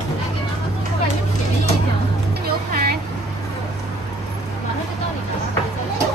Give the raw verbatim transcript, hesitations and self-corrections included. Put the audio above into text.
我感觉便宜一点。牛排，马上就到你了。